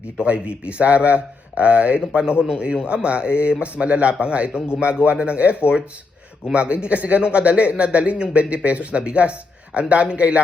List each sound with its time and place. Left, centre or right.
0.2 s speech: right